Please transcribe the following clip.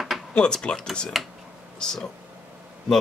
Let's plug this in. So, not